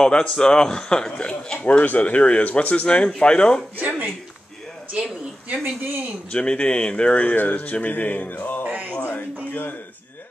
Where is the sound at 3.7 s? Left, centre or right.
Right.